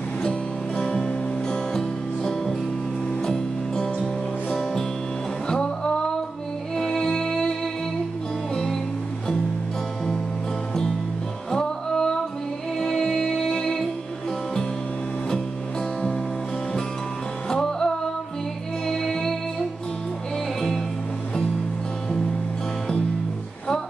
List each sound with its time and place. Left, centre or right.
0.2 s music: left
11.5 s music: centre
17.5 s music: centre